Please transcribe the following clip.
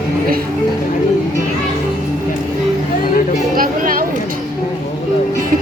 Coca Cola out.